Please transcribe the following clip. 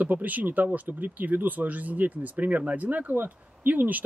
По причине того, что грибки ведут свою жизнедеятельность примерно одинаково и уничтожают.